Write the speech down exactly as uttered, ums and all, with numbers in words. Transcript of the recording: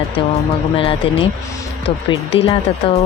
तेव्हा मग मला त्याने तो पीठ दिला. तर तो.